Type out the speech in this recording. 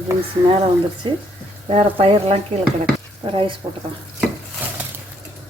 Beans மேலே வந்துருச்சு. வேறு பயிரெலாம் கீழே கிடக்கு. இப்போ ரைஸ் போட்டுக்கலாம்.